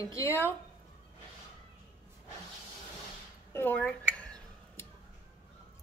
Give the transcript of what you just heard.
Thank you. More.